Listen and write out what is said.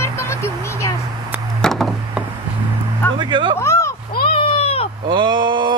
Ver cómo te humillas. ¿Dónde quedó? ¡Oh! ¡Oh! ¡Oh!